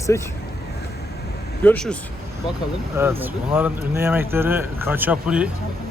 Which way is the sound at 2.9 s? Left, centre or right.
Centre.